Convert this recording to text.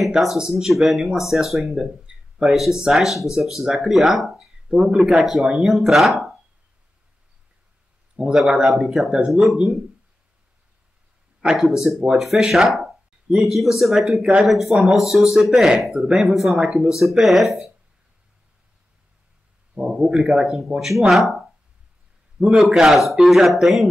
Tá? Se você não tiver nenhum acesso ainda para este site, você vai precisar criar. Então vamos clicar aqui, ó, em entrar. Vamos aguardar abrir aqui a tela de login. Aqui você pode fechar. E aqui você vai clicar e vai informar o seu CPF, tudo bem? Vou informar aqui o meu CPF. Ó, vou clicar aqui em continuar. No meu caso, eu já tenho